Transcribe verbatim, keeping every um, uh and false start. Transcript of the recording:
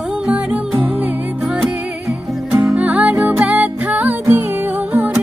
তোমার মনে ধরে, আরো ব্যথা দিও।